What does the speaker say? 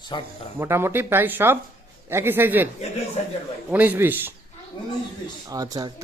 মোটামুটি প্রায় সব একই সাইজের, একই সাইজের ভাই। 19-20। 19-20। আচ্ছা।